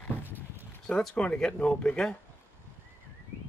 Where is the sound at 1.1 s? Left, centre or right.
Centre.